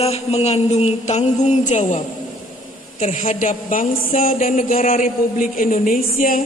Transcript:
Mengandung tanggung jawab terhadap bangsa dan negara Republik Indonesia.